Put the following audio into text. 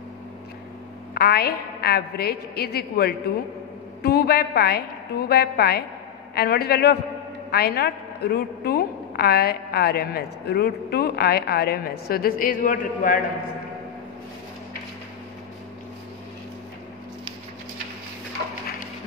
I average is equal to 2 by pi, 2 by pi, and what is value of I naught? Root 2 I RMS, root 2 I RMS. So this is what required answer.